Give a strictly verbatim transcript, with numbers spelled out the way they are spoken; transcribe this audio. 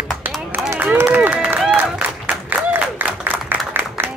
Thank you.